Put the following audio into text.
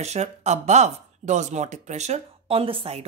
Pressure above the osmotic pressure on the side.